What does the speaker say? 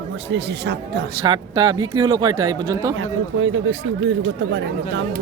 7টা। 60টা। বিক্রি হলো কয়টা এই পর্যন্ত? এখন পর্যন্ত বেশি বিক্রি করতে পারেনি, দাম।